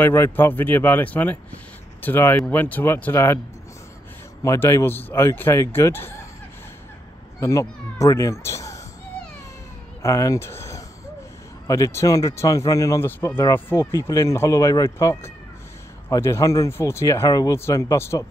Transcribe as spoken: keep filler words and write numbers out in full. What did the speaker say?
Road Park video by Alex Mannett. Today I went to work today. I had, my day was okay, good, but not brilliant. And I did two hundred times running on the spot. There are four people in Holloway Road Park. I did hundred forty at Harrow Wealdstone bus stop.